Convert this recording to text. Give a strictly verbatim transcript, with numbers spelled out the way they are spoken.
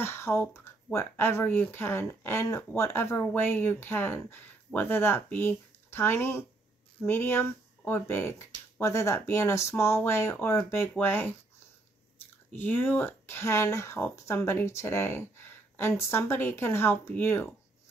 Help wherever you can, in whatever way you can, whether that be tiny, medium, or big, whether that be in a small way or a big way. You can help somebody today, and somebody can help you.